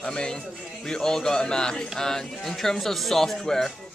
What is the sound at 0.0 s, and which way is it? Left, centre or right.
Speech, centre.